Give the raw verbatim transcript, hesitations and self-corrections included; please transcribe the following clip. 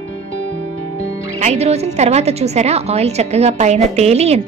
ఐదు రోజుల తర్వాత చూసారా, ఆయిల్ చక్కగా పైన తేలి ఎంత